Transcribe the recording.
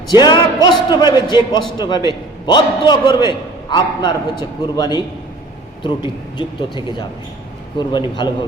যা কষ্ট পাবে, যে কষ্ট পাবে, বদদোয়া করবে, আপনার হচ্ছে কুরবানি ত্রুটি যুক্ত থেকে যাবে, কুরবানি ভালোভাবে।